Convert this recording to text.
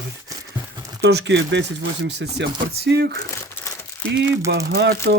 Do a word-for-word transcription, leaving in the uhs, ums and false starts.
Трошки тисяча вісімдесят сім порційок і багато.